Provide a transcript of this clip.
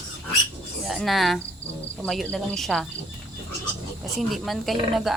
Wala na. Tumayo na lang siya. Kasi hindi man kayo nag